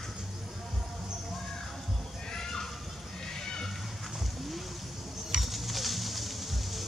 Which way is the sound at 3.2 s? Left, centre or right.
Left.